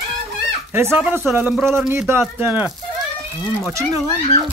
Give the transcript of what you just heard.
Hesabını soralım buraları niye dağıttığını. Oğlum açılmıyor lan bu.